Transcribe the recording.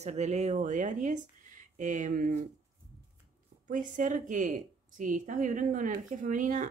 Ser de Leo o de Aries. Puede ser que si estás vibrando energía femenina,